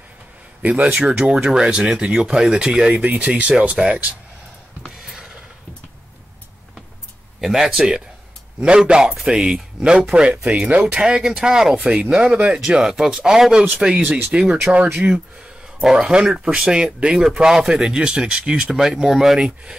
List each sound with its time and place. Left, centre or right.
0.6 s speech: right
4.8 s a sound: centre
7.3 s speech: centre
15.8 s speech: centre
16.2 s speech: centre